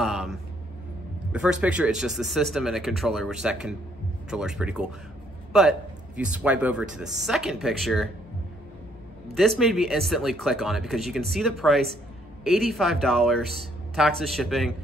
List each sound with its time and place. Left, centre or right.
0.0 s a sound: centre
1.3 s a man's voice: centre
9.4 s a man's voice: centre